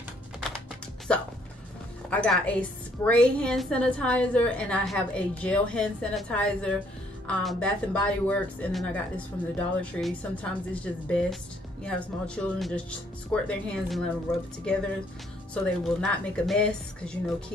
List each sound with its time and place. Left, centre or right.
1.1 s a woman's voice: centre